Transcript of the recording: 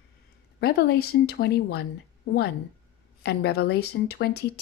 Revelation 21:1 and Revelation 22.